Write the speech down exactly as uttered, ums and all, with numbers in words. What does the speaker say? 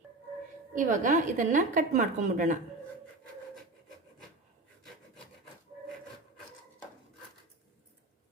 ಇವಾಗ ಇದನ್ನು ಕಟ್ ಮಾಡ್ಕೊಂಬಿಡೋಣ.